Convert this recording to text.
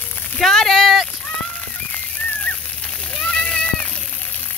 Got it!